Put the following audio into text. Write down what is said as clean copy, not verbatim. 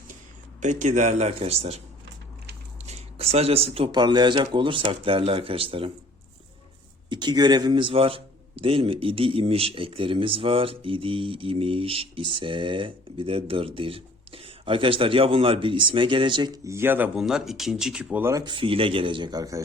Peki değerli arkadaşlar. Kısacası toparlayacak olursak değerli arkadaşlarım. İki görevimiz var. Değil mi? İdi, imiş eklerimiz var. İdi, imiş, ise, bir de dırdir. Arkadaşlar, ya bunlar bir isme gelecek ya da bunlar ikinci kip olarak fiile gelecek arkadaşlar.